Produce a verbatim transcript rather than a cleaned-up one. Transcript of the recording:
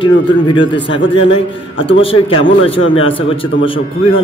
নতুন ভিডিওতে স্বাগত জানাই। আর তোমার সবাই কেমন আছো? আমি আশা করছি তোমার সব খুবই ভালো।